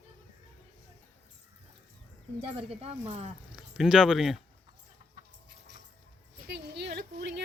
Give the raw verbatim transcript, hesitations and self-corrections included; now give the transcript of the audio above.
பிஞ்சா பறிக்கட்டா? பிஞ்சா பறிங்க. இங்கேயும் எவ்வளோ கூலிங்காக.